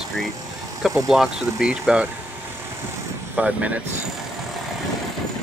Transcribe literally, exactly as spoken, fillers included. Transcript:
Street. A couple blocks to the beach, about five minutes.